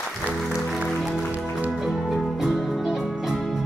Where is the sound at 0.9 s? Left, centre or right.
Centre.